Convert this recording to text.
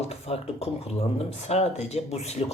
6 farklı kum kullandım. Sadece bu silikon.